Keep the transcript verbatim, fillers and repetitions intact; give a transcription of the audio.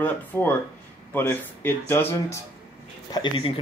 That before, but if it doesn't, if you can.